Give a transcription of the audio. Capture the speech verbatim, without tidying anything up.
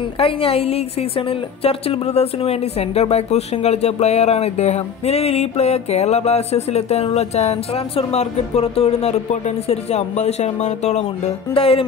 കഴിഞ്ഞ I league സീസണിൽ ചർച്ചിൽ ബ്രദേഴ്സിന് വേണ്ടി centre back position കളിച്ച പ്ലെയറാണ് ഇദ്ദേഹം. നിലവിൽ ഈ പ്ലെയർ കേരള ബ്ലാസ്റ്റേഴ്സിൽ എത്താനുള്ള chance transfer market പുറത്തുവിടുന്ന റിപ്പോർട്ട് അനുസരിച്ച് അമ്പത് ശതമാനത്തോളം ഉണ്ട്. എന്തായാലും.